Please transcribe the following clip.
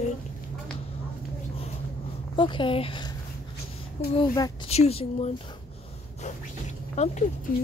Okay, we'll go back to choosing one. I'm confused.